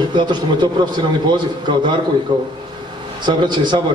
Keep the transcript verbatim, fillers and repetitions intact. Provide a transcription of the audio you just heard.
Zato što mu je to profesionalni poziv, kao Darkovi, kao sabraća i saboraca.